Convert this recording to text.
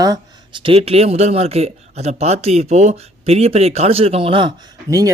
ஸ்டேட்லேயே முதல் மார்க்கு. அதை பார்த்து இப்போது பெரிய பெரிய காலேஜ் இருக்கவங்களாம் நீங்கள்.